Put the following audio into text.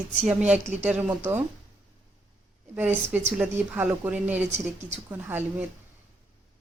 দিচ্ছি আমি 1 লিটারের মতো। এবার স্পেচুলা দিয়ে ভালো করে নেড়ে ছেড়ে কিছুক্ষণ হালিমের।